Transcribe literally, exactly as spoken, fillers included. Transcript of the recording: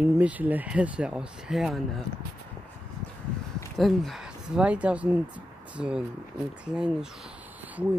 Michele Hesse aus Herne. Dann zweitausendsiebzehn ein kleines Schul.